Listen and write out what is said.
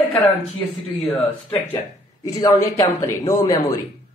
کران چھِ یہِ structure, it is only a template, no memory.